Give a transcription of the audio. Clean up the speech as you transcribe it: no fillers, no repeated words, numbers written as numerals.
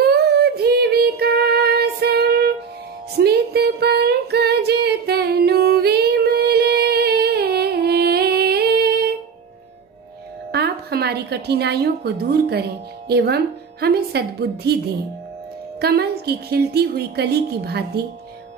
बुद्धि विकासं स्मित पंकज तनु विमले। आप हमारी कठिनाइयों को दूर करें एवं हमें सद्बुद्धि दें। कमल की खिलती हुई कली की भांति।